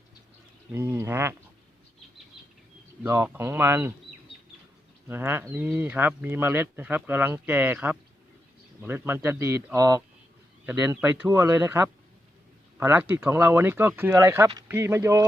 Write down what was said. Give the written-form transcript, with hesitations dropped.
นี่ฮะ ดอกของมัน นะฮะนี่ครับมีเมล็ดนะครับกำลังแก่ครับ เมล็ดมันจะดีดออก กระเด็นไปทั่วเลยนะครับ ภารกิจของเราวันนี้ก็คืออะไรครับ พี่มะย